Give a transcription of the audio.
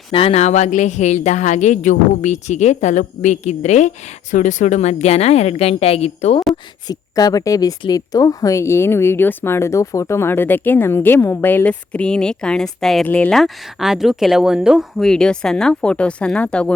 ನಾನು ಆವಾಗಲೇ ಹೇಳ್ದ ಹಾಗೆ ಜುಹು ಬೀಚಿಗೆ ತಲುಪಬೇಕಿದ್ರೆ ಸುಡು ಸುಡು ಮಧ್ಯಾಹ್ನ 2 ಗಂಟೆ ಆಗಿತ್ತು. ಸಿಕ್ಕಾಪಟ್ಟೆ ಬಿಸಿಲಿತ್ತು. ಏನು ವೀಡಿಯೋಸ್ ಮಾಡೋದು, ಫೋಟೋ ಮಾಡೋದಕ್ಕೆ ನಮಗೆ ಮೊಬೈಲ್ ಸ್ಕ್ರೀನೇ ಕಾಣಿಸ್ತಾ ಇರಲಿಲ್ಲ. ಆದರೂ ಕೆಲವೊಂದು ವೀಡಿಯೋಸನ್ನು, ಫೋಟೋಸನ್ನು ತಗೊಂಡು.